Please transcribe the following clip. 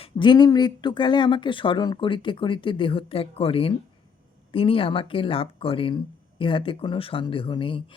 যিনি মৃত্যুকালে আমাকে স্মরণ করিতে করিতে দেহত্যাগ করেন, তিনি আমাকে লাভ করেন, ইহাতে কোনো সন্দেহ নেই।